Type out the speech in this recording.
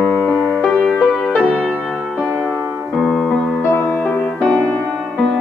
(no speech)